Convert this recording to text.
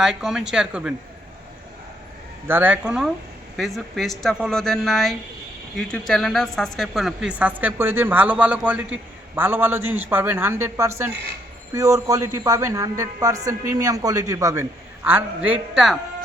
Like, comment, share করবেন। যারা এখনও ফেসবুক পেজটা ফলো দেন নাই, ইউটিউব চ্যানেলটা সাবস্ক্রাইব করেন, প্লিজ সাবস্ক্রাইব করে দিন। ভালো ভালো কোয়ালিটি, ভালো ভালো জিনিস পাবেন, 100% পিওর কোয়ালিটি পাবেন, 100% প্রিমিয়াম কোয়ালিটি পাবেন। আর রেটটা